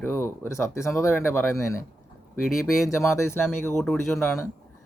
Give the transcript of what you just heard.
ഒരു സത്യസന്ധത വേണ്ടേ പറയുന്നതിന്? PDPയും ജമാഅത്തെ ഇസ്ലാമിയൊക്കെ കൂട്ടുപിടിച്ചുകൊണ്ടാണ്.